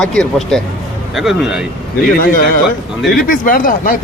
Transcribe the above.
ಹಾಕಿರ್ ಫಸ್ಟೇ. ಯಾಕೋ ಸುಮ್ನೆ? ಇಡೀ ಪೀಸ್ ಬೇಡ್ದ. ನಂಗೆ.